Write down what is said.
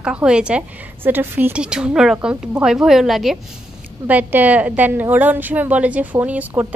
হয়ে যায়। সো এটা ফিলটা একটু অন্যরকম, একটু ভয় ভয়ও লাগে। বাট then ওরা অনেক সময় বলে যে ফোন ইউজ করতে।